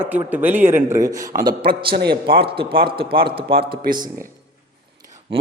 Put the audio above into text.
விட்டு வெளியேறு என்று அந்த பிரச்சனையை பார்த்து பார்த்து பார்த்து பார்த்து பேசுங்க.